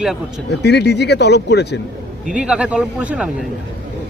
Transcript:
Clear করছেন। তিনি ডিজিকে তলব করেছেন। তিনি কাকে তলব করেছেন আমি জানি না।